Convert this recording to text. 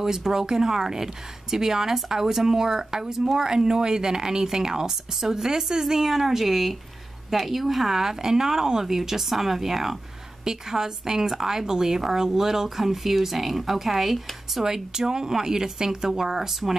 Was brokenhearted. To be honest, I was more annoyed than anything else. So this is the energy that you have, and not all of you, just some of you, because things, I believe, are a little confusing, okay? So I don't want you to think the worst when